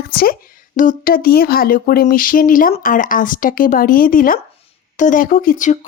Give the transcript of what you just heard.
লাগছে। দুধটা দিয়ে ভালো করে মিশিয়ে নিলাম আর আঁচটাকে বাড়িয়ে দিলাম। তো দেখো কিছু।